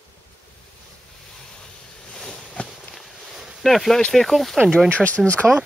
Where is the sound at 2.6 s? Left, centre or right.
Left.